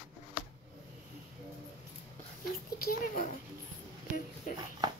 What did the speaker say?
Face the camera.